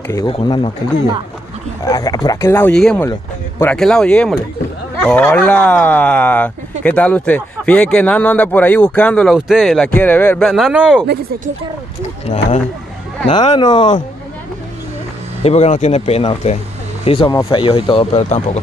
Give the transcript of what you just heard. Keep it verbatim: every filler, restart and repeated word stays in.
Que llegó con Nano aquel día. Por aquel lado lleguémosle. Por aquel lado lleguémosle. Hola. ¿Qué tal usted? Fíjese que Nano anda por ahí buscándola a usted. La quiere ver. Ve, ¡Nano! Ajá. Nano. ¿Y por qué no tiene pena usted? Sí, somos feos y todo, pero tampoco.